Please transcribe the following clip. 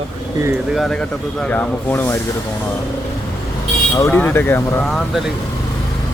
ഏത് കാലഘട്ടത്തിൽ? ഗ്രാമഫോൺ മാതിരി ഒരു ഫോണാ. അവിടെ ഇട്ടിട്ട ക്യാമറ. റാന്തല്.